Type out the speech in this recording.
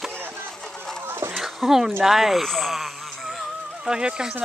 Oh, nice. Oh, here comes another.